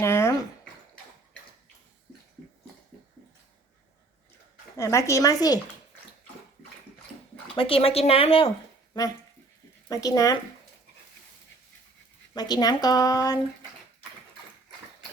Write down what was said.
น้ำ บากีมาสิ บากีมากินน้ำเร็ว มา มากินน้ำ มากินน้ำก่อน